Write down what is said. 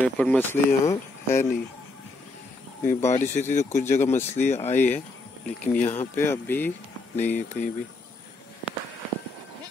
पर मछली यहाँ है नहीं। बारिश हुई थी तो कुछ जगह मछली आई है, लेकिन यहाँ पे अभी नहीं है कहीं भी।